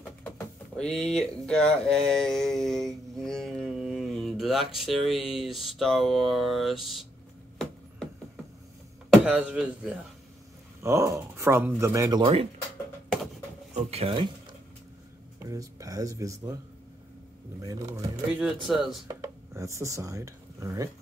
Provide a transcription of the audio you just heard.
We got a Black Series Star Wars Paz Vizsla. Oh, from The Mandalorian? Okay. There is Paz Vizsla, The Mandalorian. Read what it says. That's the side. All right.